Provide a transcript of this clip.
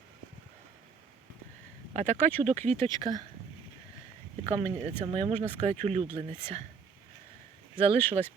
А така чудо-квіточка, яка мені, це моя, можна сказати, улюблениця. Залишилась.